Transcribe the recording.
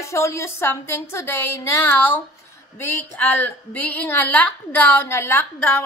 Show you something today now. Being a lockdown.